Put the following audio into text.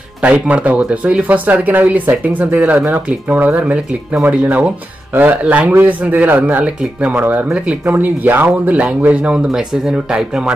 Type ಮಾಡ್ತಾ ಹೋಗುತ್ತೆ. So ಇಲ್ಲಿ ಫಸ್ಟ್ ಅದಕ್ಕೆ ನಾವು ಇಲ್ಲಿ ಸೆಟ್ಟಿಂಗ್ಸ್ ಅಂತ ಇದೆಯಲ್ಲ, ಅದ್ಮೇಲೆ ನಾವು ಕ್ಲಿಕ್ ಮಾಡೋದ್ರ ಮೇಲೆ ಕ್ಲಿಕ್ ಮಾಡಿ ಇಲ್ಲಿ ನಾವು ಲ್ಯಾಂಗ್ವೇಜಸ್ ಅಂತ ಇದೆಯಲ್ಲ, ಅದ್ಮೇಲೆ ಅಲ್ಲೇ ಕ್ಲಿಕ್ ಮಾಡುವಾಗ ಅದ್ಮೇಲೆ ಕ್ಲಿಕ್ ಮಾಡಿ ನೀವು ಯಾವ ಒಂದು ಲ್ಯಾಂಗ್ವೇಜ್ ನ ಒಂದು ಮೆಸೇಜ್ ನೀವು ಟೈಪ್.